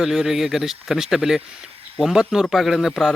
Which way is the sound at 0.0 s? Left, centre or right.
Centre.